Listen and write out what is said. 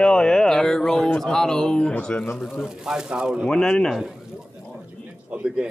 Hell yeah. Derrick Rose auto. What's that number to? 199. Of the game.